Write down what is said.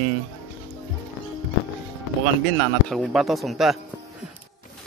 Bokan bin nana thagu bato song ta.